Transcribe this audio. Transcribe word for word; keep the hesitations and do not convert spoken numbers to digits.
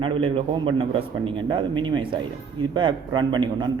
நடுவில் இருக்கிற ஹோம் பட்டனை ப்ரெஸ் பண்ணிங்கன்னா அது மினிமைஸ் ஆகிடும். இப்போ ஆப் ரன் பண்ணி கொண்டாந்து.